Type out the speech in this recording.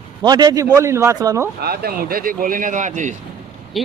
મોઢેથી બોલીને વાંચવાનું. હા, તે મોઢેથી બોલીને જ વાંચીશ.